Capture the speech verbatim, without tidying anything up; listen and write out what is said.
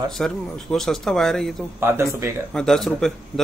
Sir वो सस्ता wire है ये तो, पाँच दस रुपए का। हाँ दस रुपये।